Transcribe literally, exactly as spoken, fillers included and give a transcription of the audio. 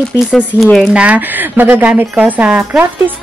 Pieces here na magagamit ko sa Crafty.